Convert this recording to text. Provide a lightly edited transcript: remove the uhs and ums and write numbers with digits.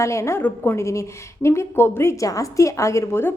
ಮಸಾಲೆಯನ್ನು ರುಬ್ಕೊಂಡಿದ್ದೀನಿ. ನಿಮಗೆ ಕೊಬ್ಬರಿ ಜಾಸ್ತಿ ಆಗಿರ್ಬೋದು.